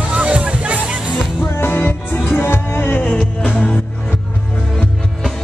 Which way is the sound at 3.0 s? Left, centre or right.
Centre.